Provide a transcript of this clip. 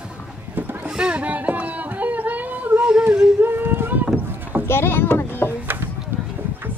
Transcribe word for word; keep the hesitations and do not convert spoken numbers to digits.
Get it in one of these.